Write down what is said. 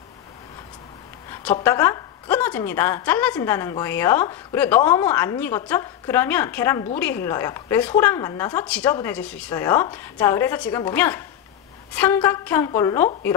접다가 끊어집니다. 잘라진다는 거예요. 그리고 너무 안 익었죠? 그러면 계란 물이 흘러요. 그래서 소랑 만나서 지저분해질 수 있어요. 자, 그래서 지금 보면 삼각형 볼로.